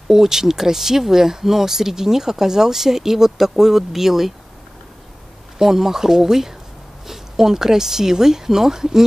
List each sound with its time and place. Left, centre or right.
0.1 s speech: centre
5.6 s speech: centre